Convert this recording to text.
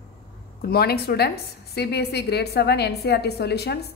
Good morning students, CBSE Grade 7 NCERT Solutions.